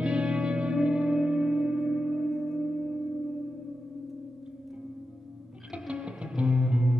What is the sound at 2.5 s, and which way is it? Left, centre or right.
Singing bowl, right.